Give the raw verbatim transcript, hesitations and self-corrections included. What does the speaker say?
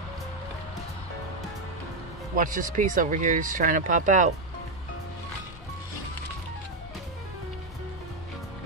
Watch this piece over here, he's trying to pop out.